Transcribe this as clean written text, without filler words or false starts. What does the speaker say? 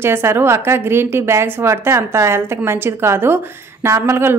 చేశారు, అక్క green tea bags వాడితే అంత హెల్త్కి మంచిది కాదు, నార్మల్గా.